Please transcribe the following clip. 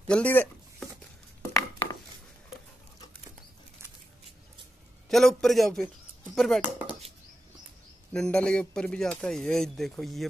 जल्दी दे। चलो ऊपर जाओ, फिर ऊपर बैठ। डंडा लेके ऊपर भी जाता है। ये देखो ये।